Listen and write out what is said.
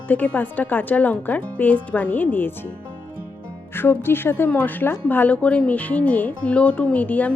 থেকে 5টা কাঁচা লঙ্কার পেস্ট বানিয়ে দিয়েছি। সবজির সাথে মশলা ভালো করে মিশিয়ে নিয়ে low to medium.